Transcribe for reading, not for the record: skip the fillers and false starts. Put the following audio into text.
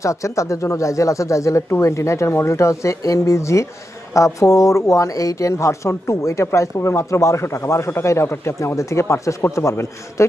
চাচ্ছেন তাদের জন্য জাইজেল আছে। জাইজেলের 2 এন্টিনা, এটার মডেলটা হচ্ছে NBG 418N version 2। এটা প্রাইস পড়বে মাত্র 1200 টাকা। 1200 টাকায় রাউটারটি আপনি আমাদের থেকে পারচেস করতে পারবেন। তো।